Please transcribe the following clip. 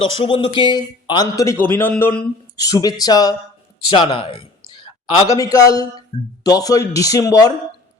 দর্শক বন্ধুকে আন্তরিক অভিনন্দন, শুভেচ্ছা জানাই। আগামীকাল 10ই ডিসেম্বর।